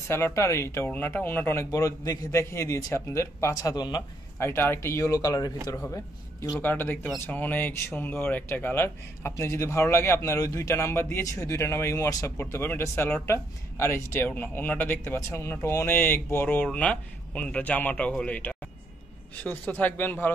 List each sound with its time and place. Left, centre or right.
0.1 s a man's voice: left
0.8 s a man's voice: left
4.4 s speech: left
4.7 s speech: left
6.6 s speech: left
10.7 s a man's voice: left
12.4 s a man's voice: left
14.2 s speech: left
15.1 s a man's voice: left